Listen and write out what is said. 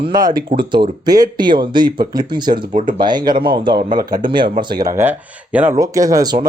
முன்னாடி கொடுத்த ஒரு பேட்டியை வந்து இப்போ கிளிப்பிங்ஸ் எடுத்து போட்டு பயங்கரமாக வந்து அவர் மேலே கடுமையாக விமர்சிக்கிறாங்க. ஏன்னா லோகேஷ் சொன்ன.